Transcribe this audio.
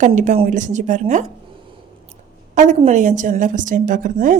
கண்டிப்பாக உங்கள் வீட்டில் செஞ்சு பாருங்கள். அதுக்கு முன்னாடி என் சேனலை ஃபஸ்ட் டைம் பார்க்குறதுனா